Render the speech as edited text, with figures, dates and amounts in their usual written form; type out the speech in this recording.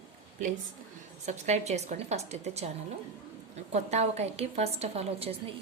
Please subscribe చేసుకోండి. First అయితే channel కొత్త ఆవకాయకి first of all వచ్చేసి.